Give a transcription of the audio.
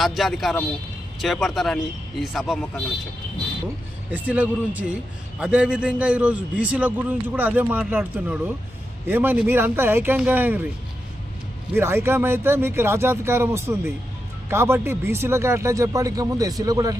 రాజ్యాధికారము చేపడతారని ఈ సభాముఖంగా చెప్తున్నారు. ఎస్సీల గురించి అదేవిధంగా ఈరోజు బీసీల గురించి కూడా అదే మాట్లాడుతున్నాడు. ఏమని మీరంతా ఐక్యంగా మీరు ఐక్యమైతే మీకు రాజ్యాధికారం వస్తుంది. కాబట్టి బీసీలకు అట్లా చెప్పాడు, ఇంకా ముందు ఎస్సీలకు కూడా.